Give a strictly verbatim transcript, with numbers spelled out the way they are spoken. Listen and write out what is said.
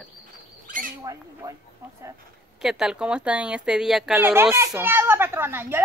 Pero igual, igual, o sea. ¿Qué tal? ¿Cómo están en este día caluroso? Mire, déjeme decirle algo, patrona. Yo